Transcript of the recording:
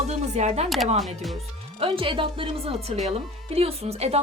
Kaldığımız yerden devam ediyoruz. Önce edatlarımızı hatırlayalım. Biliyorsunuz edat